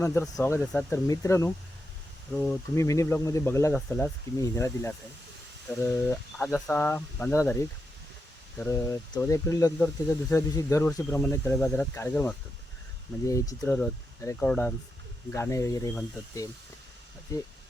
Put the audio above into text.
नंतर स्वागत असतात. तर मित्रांनो, तुम्ही मिनी ब्लॉगमध्ये बघलाच असतालाच की मी हिंदळा दिला आहे. तर आज असा 15 तारीख, तर 14 एप्रिलनंतर त्याच्या दुसऱ्या दिवशी दरवर्षीप्रमाणे तळे बाजारात कार्यक्रम असतात, म्हणजे चित्ररथ, रेकॉर्ड डान्स, गाणे वगैरे म्हणतात ते. ते.